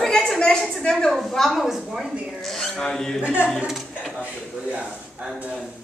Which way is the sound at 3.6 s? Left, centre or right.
Centre.